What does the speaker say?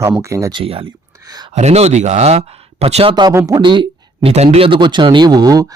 ప్రాముఖ్యంగా చేయాలి. రెండవదిగా పశ్చాత్తాపం పొంది నీ తండ్రి యొద్దకు వచ్చిన నీవు